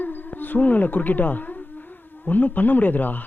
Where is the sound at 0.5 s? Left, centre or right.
Left.